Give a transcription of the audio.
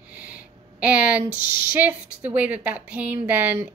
And shift the way that that pain then